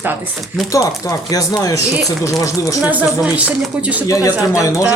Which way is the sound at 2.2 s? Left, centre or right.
Left.